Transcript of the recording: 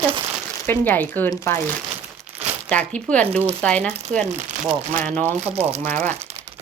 จะเป็นใหญ่เกินไป จากที่เพื่อนดูไซส์นะ เพื่อนบอกมาน้องเขาบอกมาว่า